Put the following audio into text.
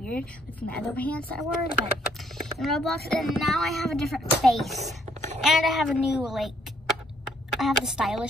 Weird with my other pants I wore, but in Roblox, and now I have a different face. And I have a new, like, I have the stylish.